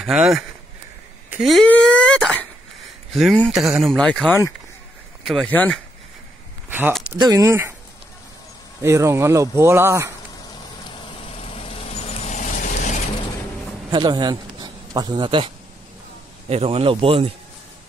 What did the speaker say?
Ha khitah hlim taka kan awm lai khan tlawah hian hah deuhin eirawng an lo bawl a, hetlai hian pahluna te eirawng an lo bawl a ni.